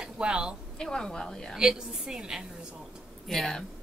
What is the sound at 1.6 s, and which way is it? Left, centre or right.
Speech, centre.